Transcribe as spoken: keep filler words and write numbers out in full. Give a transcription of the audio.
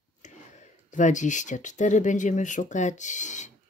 dwadzieścia cztery będziemy szukać.